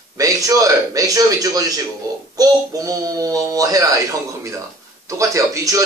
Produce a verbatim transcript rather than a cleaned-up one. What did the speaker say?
Make sure, make sure 밑줄 그어주시고 꼭 뭐뭐뭐뭐뭐 해라 이런 겁니다. 똑같아요. Be sure.